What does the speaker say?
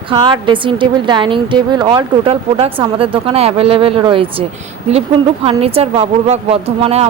খাট, dressing table, dining table, all total products আমাদের দোকানে অ্যাভেলেবেল রয়েছে। দিলীপ কুণ্ডু ফার্নিচার, বাবুরবাগ, বর্ধমানে।